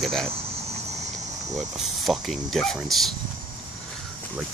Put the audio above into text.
At that. What a fucking difference. Like.